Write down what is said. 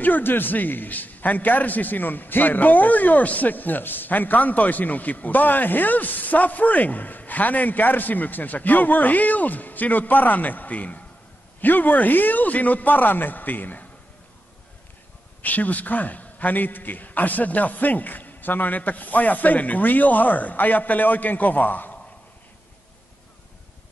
Your disease. Hän kärsi sinun He bore sairautesi. Your sickness. Hän kantoi sinun kipusi. By his suffering, Hänen kärsimyksensä you were kautta healed. Sinut parannettiin. You were healed. Sinut parannettiin. She was crying. Hän itki. I said, "Now think. Sanoin, että ajattele nyt. Think Real hard." Ajattele oikein kovaa.